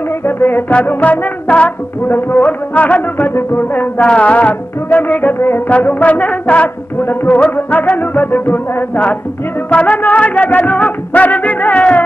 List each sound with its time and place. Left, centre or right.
0.2 s music: left
4.0 s music: left